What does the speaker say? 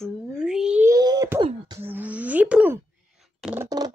Boom, boom.